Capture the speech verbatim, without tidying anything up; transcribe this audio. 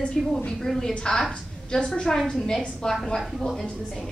People would be brutally attacked just for trying to mix black and white people into the same.